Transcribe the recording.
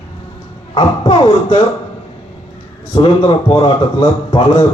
அப்ப ஒருத்தர் சுதந்திர போராட்டத்தில் பல